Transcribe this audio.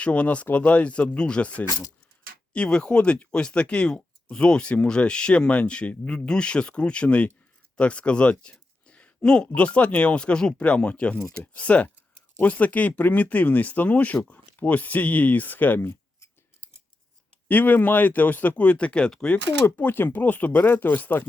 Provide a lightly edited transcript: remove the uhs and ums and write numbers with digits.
Що вона складається дуже сильно. І виходить ось такий зовсім уже ще менший, дужче скручений, так сказати. Ну, достатньо, я вам скажу, прямо тягнути. Все. Ось такий примітивний станочок по цієї схемі. І ви маєте ось таку етикетку, яку ви потім просто берете ось так.